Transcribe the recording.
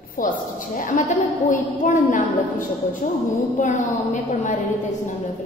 First છે, આમાં તમે કોઈ પણ નામ લખી શકો છો. મેં પણ મારી રીતે જ નામ લખેલું.